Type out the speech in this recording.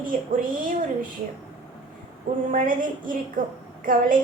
ஒரே ஒரு விஷயம், உன் மனதில் இருக்கும் கவலை.